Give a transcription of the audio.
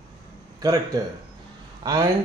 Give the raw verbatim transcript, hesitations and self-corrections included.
Correct. And.